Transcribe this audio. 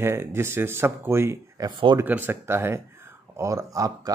है जिससे सब कोई अफोर्ड कर सकता है और आपका।